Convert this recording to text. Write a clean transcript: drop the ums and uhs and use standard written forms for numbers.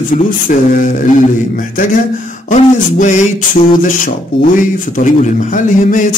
الفلوس اللي محتاجها. On his way to the shop، وفي طريقه للمحل، he met.